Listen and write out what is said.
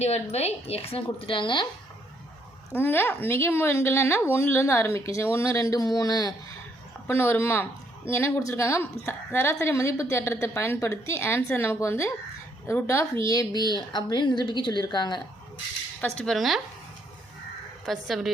Divide by எக்ஸ்னு கொடுத்துட்டாங்க. இங்கே மிகை முழு எண்கள்னா ஒன்றுலேருந்து ஆரம்பிக்கும். சரி, ஒன்று, ரெண்டு, மூணு அப்படின்னு வருமா? இங்கே என்ன கொடுத்துருக்காங்க? சராசரி மதிப்பு தேற்றத்தை பயன்படுத்தி ஆன்சர் நமக்கு வந்து root of AB அப்படின்னு நிரூபிக்க சொல்லியிருக்காங்க. ஃபஸ்ட்டு பாருங்கள், ஃபஸ்ட் அப்படி.